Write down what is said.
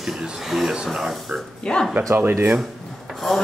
Could just be a sonographer. Yeah. That's all they do? All